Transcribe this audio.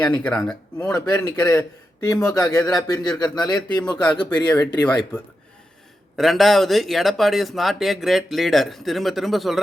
நிற்கிறாங்க. 3 பேர் நிற்கிற திமுகவுக்கு எதிராக பிரிஞ்சிருக்கிறதுனாலே திமுகவுக்கு பெரிய வெற்றி வாய்ப்பு. ரெண்டாவது, Edappadi is not a great leader. திரும்ப திரும்ப சொல்கிறேன்.